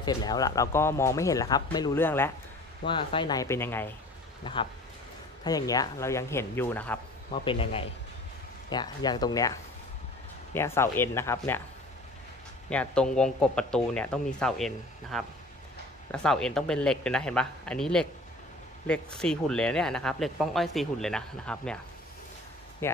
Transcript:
เสร็จแล้วล่ะเราก็มองไม่เห็นแล้วครับ ไม่รู้เรื่องแล้วว่าไส้ในเป็นยังไงนะครับ ถ้าอย่างเงี้ยเรายังเห็นอยู่นะครับ ว่าเป็นยังไง เนี่ยอย่างตรงเนี้ย เนี่ยเสาเอ็นนะครับ เนี่ยตรงวงกบประตูเนี่ยต้องมีเสาเอ็นนะครับ แล้วเสาเอ็นต้องเป็นเหล็กเลยนะเห็นปะอันนี้เหล็กสี่หุ่นเลยเนี่ยนะครับเหล็กป้องอ้อยสี่หุ่นเลยนะครับ เนี่ย